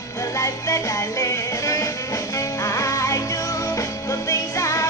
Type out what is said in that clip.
The life that I live, I do the things I